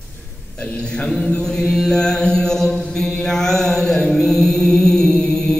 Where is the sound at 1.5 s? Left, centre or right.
Centre.